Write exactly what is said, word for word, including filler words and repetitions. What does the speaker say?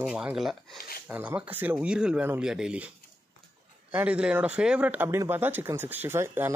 வாங்கலை. நமக்கு சில உயிர்கள் வேணும் இல்லையா டெய்லி. அண்ட் இதில் என்னோடய ஃபேவரட் அப்படின்னு பார்த்தா chicken sixty five.